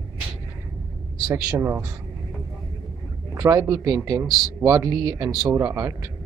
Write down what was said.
Section of tribal paintings, Warli and Sora art.